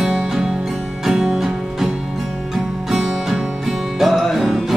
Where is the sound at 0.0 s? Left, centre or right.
Centre.